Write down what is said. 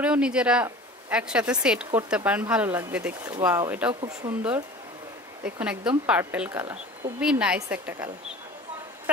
নিজেরা একসাথে সেট করতে পারেন, ভালো লাগবে দেখতে। ওয়াও, এটাও খুব সুন্দর। দেখুন একদম পার্পেল কালার, খুবই নাইস একটা কালার।